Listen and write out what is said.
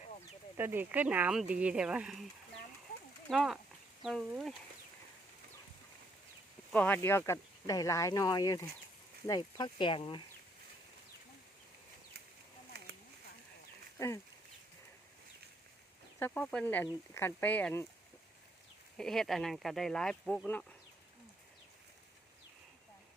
ตัวนี้คือหนามดีแท้วะ เนาะเอ้ย กอเดียวก็ได้หลายหนออยู่เนี่ยได้ผักแกง เออ สักพอเพิ่นอันคันไปอัน เฮ็ดอันนั้นก็ได้หลายปุกเนาะ